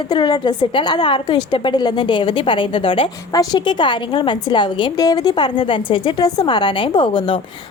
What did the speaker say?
ഇത്തരത്തിലുള്ള ഡ്രസ്സ് ഇട്ടാൽ അത് ആർക്കും ഇഷ്ടപ്പെടില്ലെന്ന് രേവതി പറയുന്നതോടെ വർഷയ്ക്ക് കാര്യങ്ങൾ മനസ്സിലാവുകയും രേവതി പറഞ്ഞതനുസരിച്ച് ഡ്രസ്സ് മാറാനായി പോകുന്നു.